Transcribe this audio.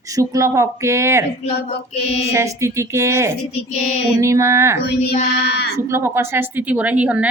শুক্লপক্ষের। শুক্লপক্ষের। শেষ তিথিকে। শেষ তিথিকে। পূর্ণিমা। পূর্ণিমা। শুক্লপক্ষর শেষ তিথিবরে hi honne?